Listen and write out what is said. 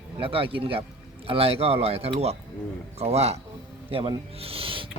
แล้วก็กินกับอะไรก็อร่อยถ้าลวก เขาว่า เนี่ยมัน